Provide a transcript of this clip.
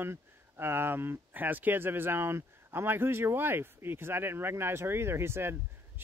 own, has kids of his own. I'm like, who's your wife? Because I didn't recognize her either. He said,